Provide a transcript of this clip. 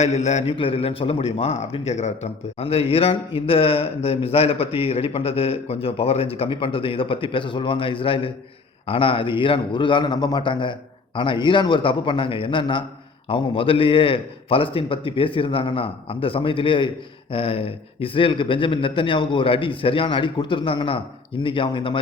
இல்லை, நியூக்ளியர் இல்லைன்னு சொல்ல முடியுமா அப்படின்னு கேட்குறாரு ட்ரம்ப். அந்த ஈரான் இந்த இந்த மிசைலை பற்றி ரெடி பண்ணுறது, கொஞ்சம் பவர் ரேஞ்ச் கம்மி பண்ணுறது, இதை பற்றி பேச சொல்லுவாங்க இஸ்ராயலு. ஆனால் இது ஈரான் ஒரு காலம் நம்ப மாட்டாங்க. ஆனால் ஈரான் ஒரு தப்பு பண்ணாங்க. என்னென்னா, அவங்க முதல்லயே பலஸ்தீன் பற்றி பேசியிருந்தாங்கன்னா, அந்த சமயத்திலே இஸ்ரேலுக்கு பெஞ்சமின் நெத்தன்யாவுக்கு ஒரு அடி, சரியான அடி கொடுத்துருந்தாங்கன்னா, இன்றைக்கி அவங்க இந்த மாதிரி.